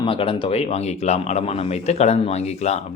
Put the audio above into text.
நம்ம கடன் தொகை வாங்கிக்கலாம், அடமானம் வைத்து கடன் வாங்கிக்கலாம்.